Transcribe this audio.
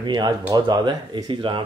गर्मी आज बहुत ज़्यादा है, एसी चलाना।